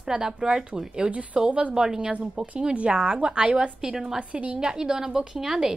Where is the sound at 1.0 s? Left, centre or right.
Right.